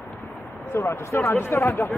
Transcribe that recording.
Still round you, still round you, still round you.